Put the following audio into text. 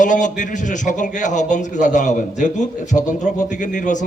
দলমত নির্বিশেষে সকলকে আহ্বান জানাবেন, যেহেতু স্বতন্ত্র প্রতীকের নির্বাচন।